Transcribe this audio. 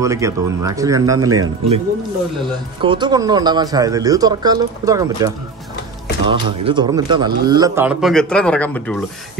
പോലെയൊക്കെയാ തോന്നുന്നത്. ആക്ച്വലി രണ്ടാം നിലയാണ് അല്ലേ? കൊതുകൊന്നും ഉണ്ടാവാൻ സാധ്യതയില്ല. ഇത് തുറക്കാലോ, ഇത് തുറക്കാൻ പറ്റുക? ആഹാ, ഇത് തുറന്നിട്ടാ നല്ല തണുപ്പൊക്കെ എത്ര തുറക്കാൻ പറ്റുള്ളൂ.